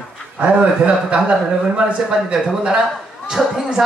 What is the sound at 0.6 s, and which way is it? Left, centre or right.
Speech, right.